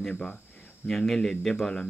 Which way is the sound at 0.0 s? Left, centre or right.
Centre.